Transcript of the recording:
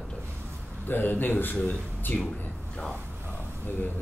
那个是纪录片啊，那个。